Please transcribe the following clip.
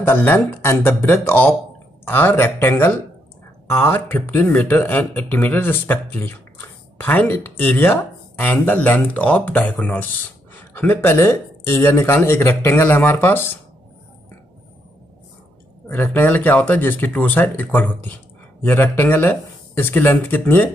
The length and the breadth of a rectangle are 15 meter and 80 meter respectively. Find its area and the length of diagonals. हमें पहले area निकालना। एक rectangle है हमारे पास। Rectangle क्या होता है? जिसकी to side equal होती है। ये रेक्टेंगल है, इसकी लेंथ कितनी है?